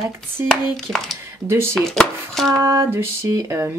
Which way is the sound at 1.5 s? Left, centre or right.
Right.